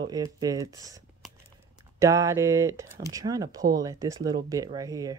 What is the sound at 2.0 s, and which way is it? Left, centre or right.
Speech, centre.